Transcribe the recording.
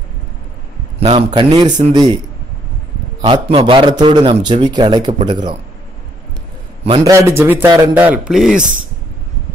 நாம் கண்ணீர் சிந்தி ஆத்ம பாரத்தோடு நாம் ஜெபிக்க அழைக்கப்படுகிறோம். மன்றாடி ஜெபித்தார் என்றால், ப்ளீஸ்.